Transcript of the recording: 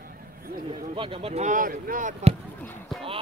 Uwaga, Marcin. Nad, Marcin.